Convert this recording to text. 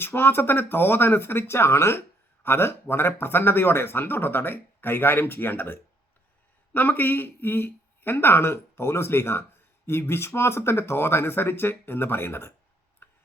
വിശ്വാസത്തിന്റെ തോതനുസരിച്ചാണ് അത് വളരെ പ്രസന്നതയോടെ സന്തോഷത്തോടെ കൈകാര്യം ചെയ്യേണ്ടത്. നമുക്ക് ഈ എന്താണ് പൗലോസ് ശ്ലീഹ ഈ വിശ്വാസത്തിന്റെ തോതനുസരിച്ച് എന്ന് പറയുന്നത്?